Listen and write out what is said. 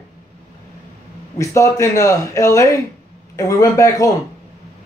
We stopped in LA and we went back home.